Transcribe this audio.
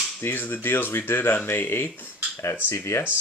These are the deals we did on May 8th at CVS.